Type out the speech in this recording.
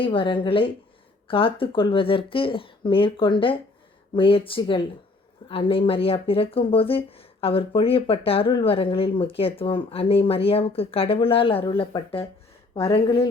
வரங்களை காத்து கொள்வதற்கு மேற்கொண்ட முயற்சிகள். அன்னை மரியா பிறக்கும்போது அவர் பொழியப்பட்ட அருள் வரங்களில் முக்கியத்துவம். அன்னை மரியாவுக்கு கடவுளால் அருளப்பட்ட வரங்களில்.